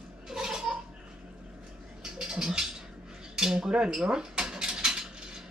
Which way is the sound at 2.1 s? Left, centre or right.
Centre.